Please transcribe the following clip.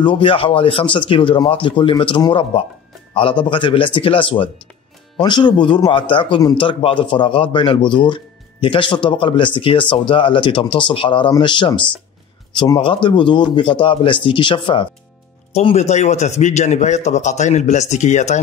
اللوبيا حوالي 5 كيلوغرامات لكل متر مربع على طبقة البلاستيك الأسود. انشر البذور مع التأكد من ترك بعض الفراغات بين البذور لكشف الطبقة البلاستيكية السوداء التي تمتص الحرارة من الشمس، ثم غطي البذور بغطاء بلاستيكي شفاف. قم بطي وتثبيت جانبي الطبقتين البلاستيكيتين.